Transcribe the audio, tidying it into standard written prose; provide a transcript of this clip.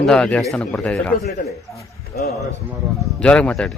ದೇವಸ್ಥಾನಕ್ಕೆ ಬರ್ತಾ ಇದ್ದೀರಾ? ಜೋರಾಗಿ ಮಾತಾಡ್ರಿ.